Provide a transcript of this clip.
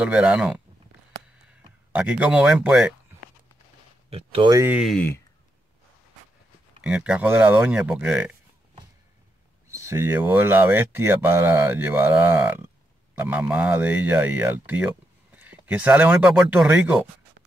El verano. Aquí, como ven, pues estoy en el cajo de la doña porque se llevó la bestia para llevar a la mamá de ella y al tío que salen hoy para Puerto Rico.